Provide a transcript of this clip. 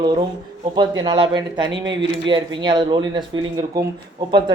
வரும். 34ஆவது பாயிண்ட், தனிமை விரும்பியாக இருப்பீங்க அல்லது லோன்லினஸ் ஃபீலிங் இருக்கும்.